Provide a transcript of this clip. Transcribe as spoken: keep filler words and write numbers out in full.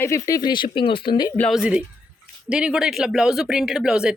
Five fifty free shipping వస్తుంది. Blouse ఇది. దీనికి కూడా ఇట్లా blouse, printed blouse అయితే.